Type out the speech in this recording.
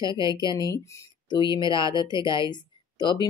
ठाक है क्या नहीं। तो ये मेरा आदत है गाइस। तो अभी।